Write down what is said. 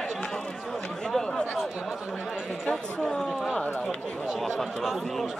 Che cazzo ha fatto la finta?